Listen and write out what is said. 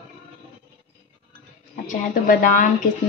आप चाहें तो बादाम, किशमिश।